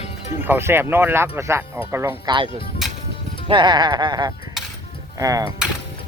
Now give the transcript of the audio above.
กินข้าวแซ่บนอนหลับว่าซั่น ออกกำลังกายจน